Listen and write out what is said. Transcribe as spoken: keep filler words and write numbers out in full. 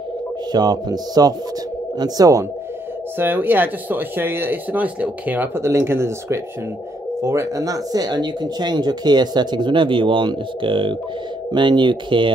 Sharp and soft, and so on. So yeah, I just thought I'd show you that it's a nice little keyer. I put the link in the description for it, and that's it. And you can change your keyer settings whenever you want. Just go menu, keyer.